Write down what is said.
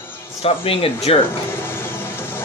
Stop being a jerk.